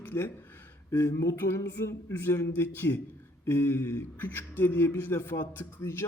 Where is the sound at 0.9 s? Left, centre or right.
Left.